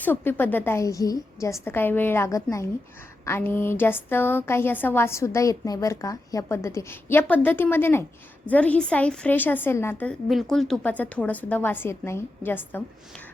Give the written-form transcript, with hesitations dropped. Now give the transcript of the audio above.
सोपी पद्धत आहे ही, जास्त काही वेळ लागत नाही आणि जास्त काही असा वाससुद्धा येत नाही बरं का. या पद्धतीमध्ये नाही, जर ही साई फ्रेश असेल ना तर बिलकुल तुपाचा थोडासुद्धा वास येत नाही जास्त.